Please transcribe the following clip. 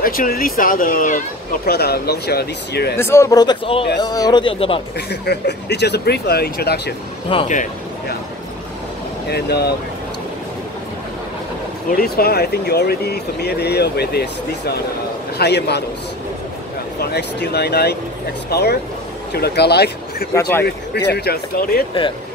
Actually, these are the product launched this year. This all products all already on the market. It's just a brief introduction. Okay. Yeah. And for this one, I think you're already familiar with this. These are the high-end models. From XQ99 X Power to the Godlike, which you just saw it.